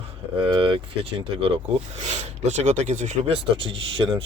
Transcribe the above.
Kwiecień tego roku. Dlaczego takie coś lubię? 137.